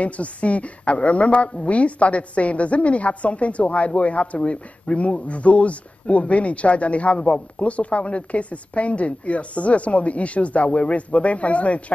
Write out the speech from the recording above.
To see, I remember we started saying, does it mean he had something to hide where we have to remove those who have been in charge, and they have about close to 500 cases pending? Yes. So those are some of the issues that were raised. But then Infantino is trying